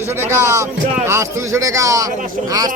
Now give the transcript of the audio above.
টাকা, 4800 টাকা।